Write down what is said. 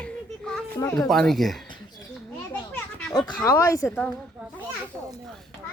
এটা পানি কে? ও খাওয়াইছে তাও।